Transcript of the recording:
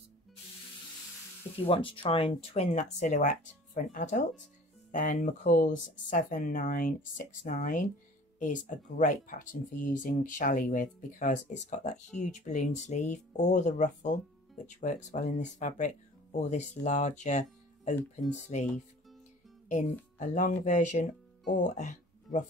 If you want to try and twin that silhouette for an adult, then McCall's 7969 is a great pattern for using challis with, because it's got that huge balloon sleeve, or the ruffle, which works well in this fabric, or this larger open sleeve. In a long version or a